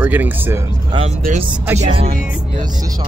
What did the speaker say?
We're getting sued. There's Again. There's Deshaun.